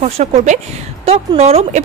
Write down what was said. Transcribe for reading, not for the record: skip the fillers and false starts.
ফর্সা করবে, ত্বক নরম।